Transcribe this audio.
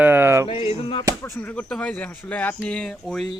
আসলে এই জন্য আপনার প্রশংসা করতে হয় যে আসলে আপনি ওই